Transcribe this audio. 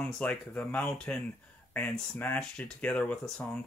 Like The Mountain and smashed it together with a song.